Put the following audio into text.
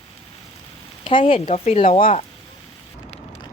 แค่เห็นก็ฟินแล้วอะ